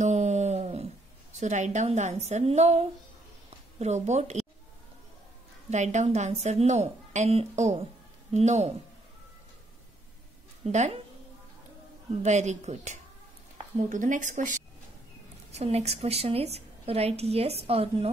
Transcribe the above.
No. So write down the answer no. Robot. Write down the answer no. N-O. No. Done? Very good. Move to the next question. So next question is write yes or no.